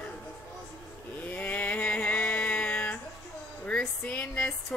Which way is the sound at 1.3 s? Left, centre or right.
Left.